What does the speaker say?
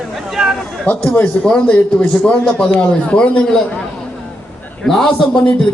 10 வயசு குழந்தை, 8 வயசு குழந்தை, 14 வயசு குழந்தைங்களை நாசம் பண்ணிட்டு.